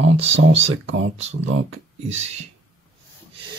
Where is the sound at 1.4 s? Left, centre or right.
Right.